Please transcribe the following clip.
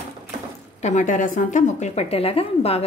టమాటా రసం అంతా ముక్కలు పట్టేలాగా బాగా.